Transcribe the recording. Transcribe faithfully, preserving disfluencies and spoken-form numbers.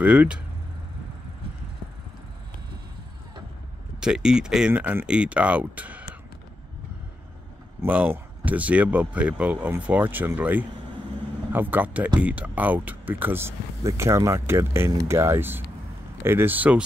Food to eat in and eat out. Well, disabled people, unfortunately, have got to eat out because they cannot get in, guys. It is so